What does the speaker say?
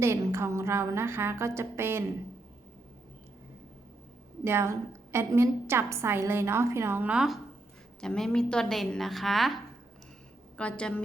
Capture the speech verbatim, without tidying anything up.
เด่นของเรานะคะก็จะเป็น เดี๋ยวแอดมินจับใส่เลยเนาะพี่น้องเนาะ จะไม่มีตัวเด่นนะคะ ก็จะ